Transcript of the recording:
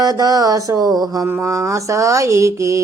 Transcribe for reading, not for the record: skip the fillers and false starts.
దాసోహమా సాయికి.